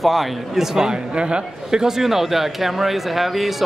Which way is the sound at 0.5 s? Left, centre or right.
Centre.